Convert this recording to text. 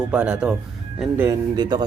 Lupa na to. And then dito.